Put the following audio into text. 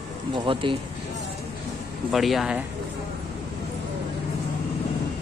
बहुत ही बढ़िया है।